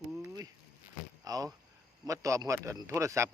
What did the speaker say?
อุ้ย เอามาตอมฮอดอันโทรศัพท์